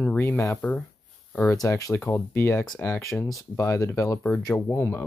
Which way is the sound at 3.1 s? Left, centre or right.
Centre.